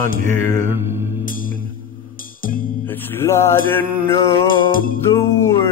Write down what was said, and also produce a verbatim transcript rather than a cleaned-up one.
It's lighting up the way.